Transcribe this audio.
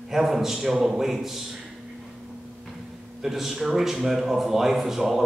Heaven still awaits. The discouragement of life is all